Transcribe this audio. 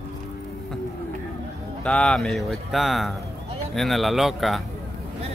Ahí está, amigo, ahí está. Viene la loca.